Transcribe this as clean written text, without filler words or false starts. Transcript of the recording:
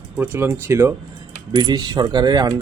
প্রচলন ছিল ব্রিটিশ সরকারের।